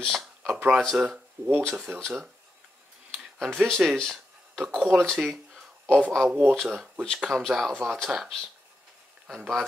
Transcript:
A Brita water filter, and this is the quality of our water which comes out of our taps. And by